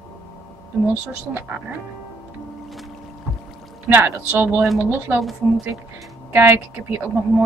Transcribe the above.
De monsters stonden aan, hè? Nou, dat zal wel helemaal loslopen, vermoed ik. Kijk, ik heb hier ook nog een mooi.